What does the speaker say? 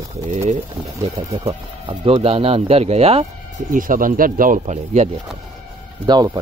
देखो देखो, अब दो दाना अंदर गया तो ये सब अंदर दौड़ पड़े, यह देखो दौड़ पड़े।